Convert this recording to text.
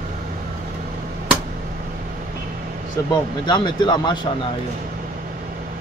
C'est bon. Maintenant, mettez la marche en arrière.